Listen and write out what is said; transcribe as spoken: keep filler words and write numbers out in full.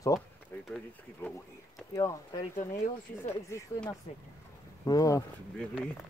Co? Tady to je vždycky dlouhý. Jo, tady to nejhorší, co existuje na světě. No. Předběhli.